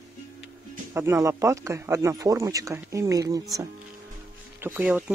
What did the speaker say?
Одна лопатка, одна формочка и мельница. Только я вот не